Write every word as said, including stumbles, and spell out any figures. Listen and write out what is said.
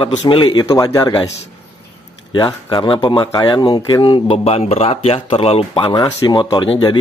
Mili itu wajar guys. Ya, karena pemakaian mungkin beban berat ya, terlalu panas si motornya, jadi.